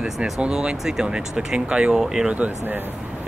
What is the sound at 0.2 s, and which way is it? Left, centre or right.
Speech, right.